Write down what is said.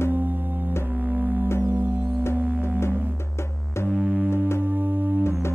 (no speech)